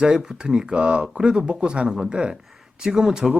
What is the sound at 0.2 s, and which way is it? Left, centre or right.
Speech, centre.